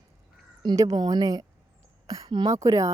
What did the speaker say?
എന്റെ മോനെ, ഉമ്മാക്കൊരു.